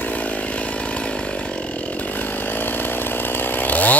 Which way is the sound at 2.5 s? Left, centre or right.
Left.